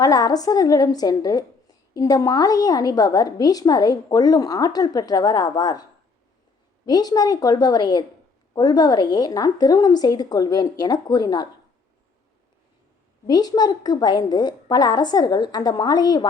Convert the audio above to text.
பல அரசர்களிடம் சென்று, இந்த மாலையை அணிபவர் பீஷ்மரை கொல்லும் ஆற்றல் பெற்றவர் ஆவார். பீஷ்மரை கொல்பவரையே நான் திருமணம் செய்து கொள்வேன் என கூறினாள். பீஷ்மருக்கு பயந்து பல அரசர்கள் அந்த மாலையை